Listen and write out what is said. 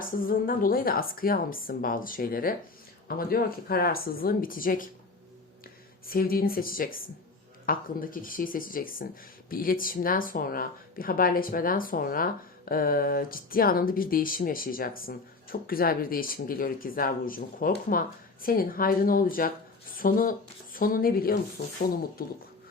Kararsızlığından dolayı da askıya almışsın bazı şeyleri. Ama diyor ki kararsızlığın bitecek. Sevdiğini seçeceksin. Aklındaki kişiyi seçeceksin. Bir iletişimden sonra, bir haberleşmeden sonra ciddi anlamda bir değişim yaşayacaksın. Çok güzel bir değişim geliyor İkizler Burcu'm. Korkma. Senin hayrına olacak. Sonu ne biliyor musun? Sonu mutluluk.